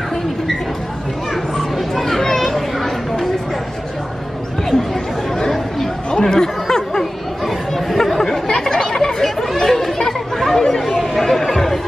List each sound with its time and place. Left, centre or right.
1.8 s a sound: centre
5.3 s chatter: centre
7.0 s chatter: centre
9.2 s chatter: centre